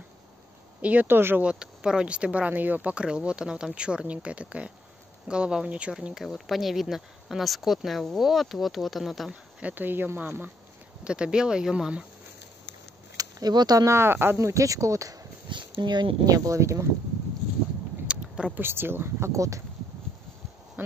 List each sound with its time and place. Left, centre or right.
0.8 s speech: right
1.4 s speech: centre
9.3 s speech: centre
11.1 s speech: centre
13.2 s speech: right
13.8 s speech: right
14.5 s speech: right
15.8 s speech: right
18.0 s a sound: centre
18.5 s speech: right